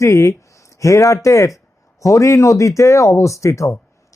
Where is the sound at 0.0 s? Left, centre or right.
Left.